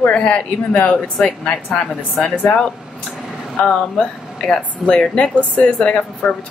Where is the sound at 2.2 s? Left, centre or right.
Left.